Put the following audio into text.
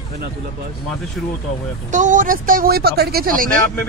नाथुला पास वहाँ से शुरू होता होगा तो वो रास्ता वही पकड़ के चलेंगे। अपने आप में।